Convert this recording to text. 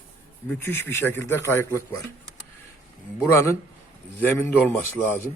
Müthiş bir şekilde kayıklık var. Buranın zeminde olması lazım.